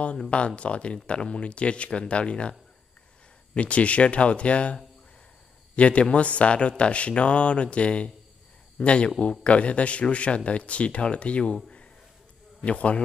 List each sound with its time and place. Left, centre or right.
0.0 s speech: left
3.5 s speech: left
5.8 s speech: left